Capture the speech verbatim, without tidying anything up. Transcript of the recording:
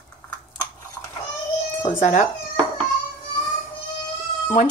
Close that up. One